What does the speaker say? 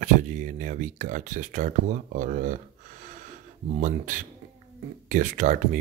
अच्छा जी, ये नया वीक आज से स्टार्ट हुआ और मंथ के स्टार्ट में।